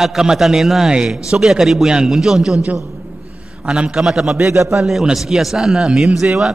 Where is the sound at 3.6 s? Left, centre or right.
Centre.